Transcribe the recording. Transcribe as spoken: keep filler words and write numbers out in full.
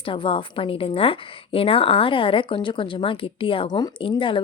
Stove off பண்ணிவிடுங்க. ஏன்னா ஆற ஆற கொஞ்சம் கொஞ்சமாக கெட்டியாகும். இந்த அளவு.